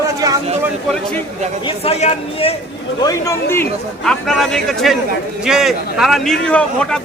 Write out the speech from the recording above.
যে আন্দোলন করেছি এসআইআর নিয়ে দৈনন্দিন আপনারা দেখেছেন যে তারা নিরীহ ভোটার।